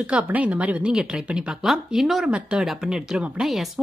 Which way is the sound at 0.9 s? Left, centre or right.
Centre.